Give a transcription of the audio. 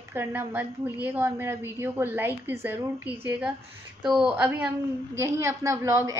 करना मत भूलिएगा और मेरा वीडियो को लाइक भी ज़रूर कीजिएगा। तो अभी हम यहीं अपना व्लॉग।